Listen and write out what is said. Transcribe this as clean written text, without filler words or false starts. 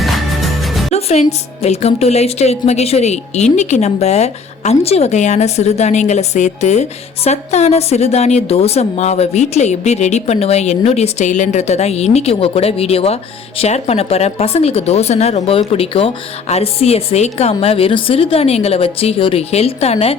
Hello friends, welcome to lifestyle with Maheswari. இன்னைக்கு நம்ம 5 வகையான சிறுதானியங்களை சேர்த்து சத்தான சிறுதானிய தோசை மாவை வீட்டில் எப்படி ரெடி பண்ணுவேன் என்னுடைய ஸ்டைலுன்றதை தான் இன்றைக்கி உங்கள் கூட வீடியோவாக ஷேர் பண்ண போகிறேன். பசங்களுக்கு தோசைனா ரொம்பவே பிடிக்கும். அரிசியை சேர்க்காம வெறும் சிறுதானியங்களை வச்சு ஒரு ஹெல்த்தான